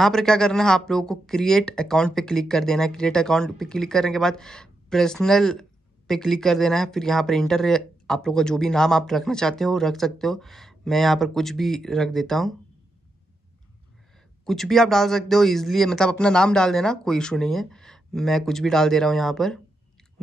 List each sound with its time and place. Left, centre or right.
0.0 s speech: centre
14.4 s speech: centre